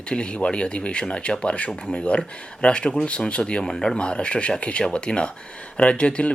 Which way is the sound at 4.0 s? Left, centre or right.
Left.